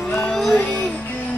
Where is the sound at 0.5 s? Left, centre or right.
Centre.